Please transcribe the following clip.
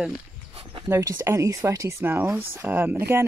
Noticed any sweaty smells, and again,